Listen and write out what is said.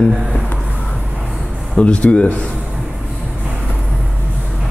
You'll just do this.